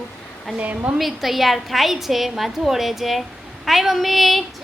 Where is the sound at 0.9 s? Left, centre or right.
Centre.